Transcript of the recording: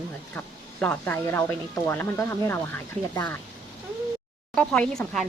เหมือนกับปลอบใจเราไปในตัว แล้วมันก็ทำให้เราหายเครียดได้ ก็พอยที่สำคัญ